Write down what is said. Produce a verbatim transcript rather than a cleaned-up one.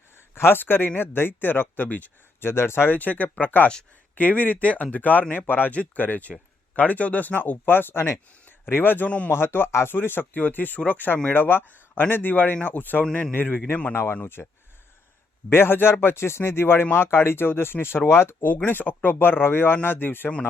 ખાસ કરીને દૈત્ય રક્તબીજ, જે દર્શાવે છે કે પ્રકાશ કેવી રીતે અંધકારને પરાજિત કરે છે. કાળી ચૌદસના ઉપવાસ અને રિવાજોનું મહત્વ આસુરી શક્તિઓથી સુરક્ષા મેળવવા અને દિવાળીના ઉત્સવને નિર્વિઘ્ને મનાવવાનું છે. બે હજાર પચીસની દિવાળીમાં કાળી ચૌદસની શરૂઆત ઓગણીસ ઓક્ટોબર રવિવારના દિવસે મનાવવામાં.